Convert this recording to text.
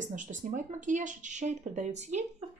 Что снимает макияж, очищает, придает сияние.